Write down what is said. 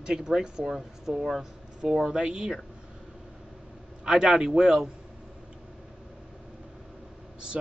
Take a break for that year. I doubt he will.